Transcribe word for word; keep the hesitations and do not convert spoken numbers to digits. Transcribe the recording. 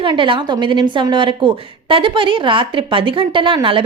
గంటల తొమ్మిది నిమిషముల వరకు. తదుపరి రాత్రి పది గంటల నలభై.